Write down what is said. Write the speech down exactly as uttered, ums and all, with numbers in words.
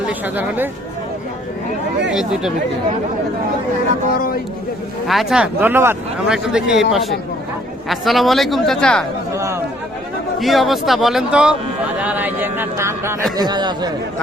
চল্লিশ হাজার হলে এই দুইটা বিক্রি হবে। আচ্ছা, ধন্যবাদ। আমরা একটা দেখি এই পাশে। আসসালামু আলাইকুম চাচা, কি অবস্থা বলেন তো? বাজার আইজ একটা টান টানে দেখা যাচ্ছে।